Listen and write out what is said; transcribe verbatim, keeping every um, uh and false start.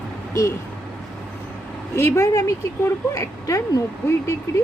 এ। এবার আমি কি করব? একটা নব্বই ডিগ্রি।